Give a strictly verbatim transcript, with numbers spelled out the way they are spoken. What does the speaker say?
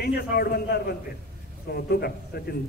Changes ಆವಡ್ ಬಂದಾರ ಬಂತೆ. ಸೊ ತೂಕ ಸಚಿನ್.